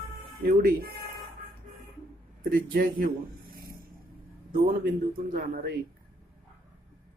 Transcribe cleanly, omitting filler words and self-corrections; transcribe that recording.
एवढी त्रिज्या घेऊन दोन बिंदूतून जाणारं एक.